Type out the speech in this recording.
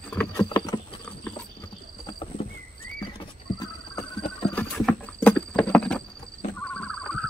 (no speech)